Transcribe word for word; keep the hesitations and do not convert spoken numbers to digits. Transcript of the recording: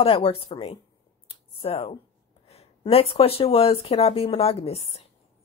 That works for me. So, next question was, can I be monogamous?